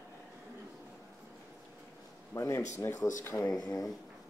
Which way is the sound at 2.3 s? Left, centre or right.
Left.